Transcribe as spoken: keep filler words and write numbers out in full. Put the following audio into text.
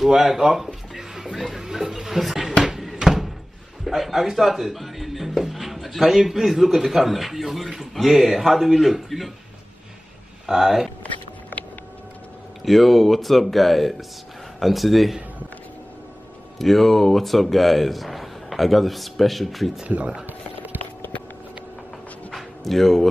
Swag up. I, have you started? Can you please look at the camera? Yeah, how do we look? Alright. Yo, what's up, guys? And today, yo, what's up, guys? I got a special treat. Yo,